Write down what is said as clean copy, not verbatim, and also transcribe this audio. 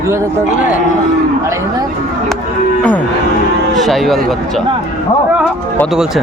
শাহিওয়াল বাচ্চা। কত বলছেন?